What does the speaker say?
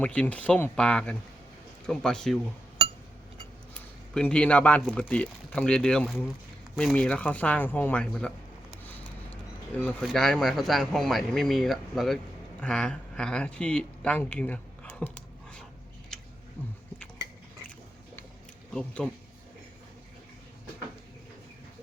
มากินส้มปลากัน ส้มปลาซิว พื้นที่หน้าบ้านปกติทำเลเดิมมันไม่มีแล้วเขาสร้างห้องใหม่หมดแล้ว เขาย้ายมาเขาสร้างห้องใหม่ไม่มีแล้วเราก็หาที่ตั้งกินนะ ต้มส้ม